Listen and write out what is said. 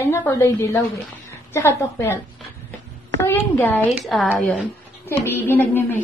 Na kulay dilaw eh. Tsaka to felt. So, yun guys. Yun. Si baby nagme.